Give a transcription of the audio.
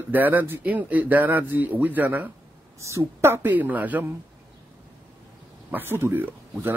Diana di Widiana, si w pa peye m lajan m, m ap fout ou deyò. Widiana.